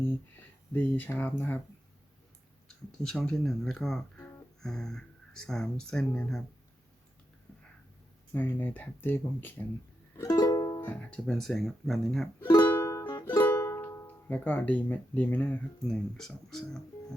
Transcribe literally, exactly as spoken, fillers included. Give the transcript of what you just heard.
D sharp นะครับ จับที่ช่องที่ หนึ่ง แล้วก็ สามเส้นเนี่ยนะครับ ในในแท็บที่ผมเขียน จะเป็นเสียงแบบนี้นะครับ แล้วก็ D D minor ครับหนึ่ง สอง สาม